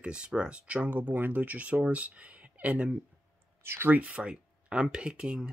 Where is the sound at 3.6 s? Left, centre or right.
Right.